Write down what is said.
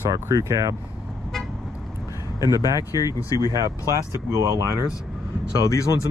Our crew cab. In the back here, you can see we have plastic wheelwell liners. So these ones in